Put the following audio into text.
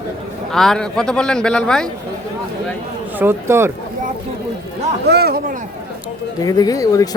আর কত বললেন বেলাল ভাই? 70। দেখি দেখি ওদিক।